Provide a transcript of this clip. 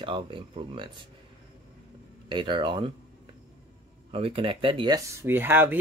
Of improvements later on. Are we connected? Yes, we have.